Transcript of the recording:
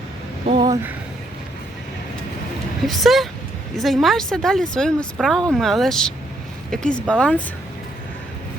О. І все. І займаєшся далі своїми справами, але ж якийсь баланс.